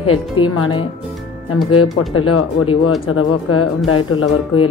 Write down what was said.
ഹെൽത്തിയുമാണ്. നമുക്ക് പൊട്ടലോ ഒടിവോ ചതവോ ഒക്കെ ഉണ്ടായിട്ടുള്ളവർക്ക്.